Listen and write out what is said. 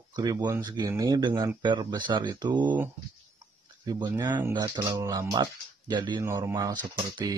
Ribbon segini dengan per besar itu ribbonnya nggak terlalu lambat, jadi normal seperti